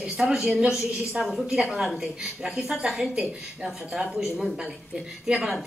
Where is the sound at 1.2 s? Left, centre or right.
Centre.